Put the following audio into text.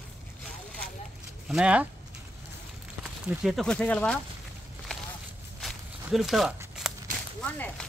ఉన్నాయా? నువ్వు చేతితో కోసేయగలవా? దులుపుతావా?